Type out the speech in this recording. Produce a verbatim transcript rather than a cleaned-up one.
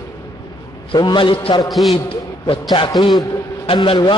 ثم للترتيب والتعقيب. أما الواو.